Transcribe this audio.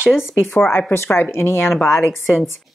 Before I prescribe any antibiotics, since